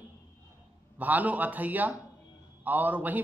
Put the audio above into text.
भानु अथैया और वहीं।